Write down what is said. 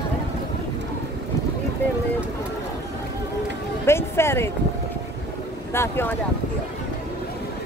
Que beleza, bem diferente. Dá aqui uma olhada aqui, ó.